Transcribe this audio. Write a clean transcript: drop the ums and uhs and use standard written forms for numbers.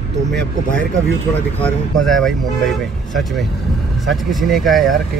तो मैं आपको बाहर का व्यू थोड़ा दिखा रहा हूँ। मज़ा है भाई मुंबई में, सच में। सच किसी ने कहा है यार कि।